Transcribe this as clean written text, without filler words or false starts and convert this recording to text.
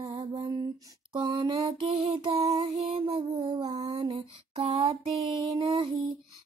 कौन कहता है भगवान खाते नहीं।